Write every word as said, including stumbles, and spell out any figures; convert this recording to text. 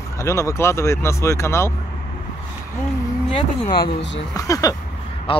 Алена выкладывает на свой канал. Ну, мне это не надо уже. А.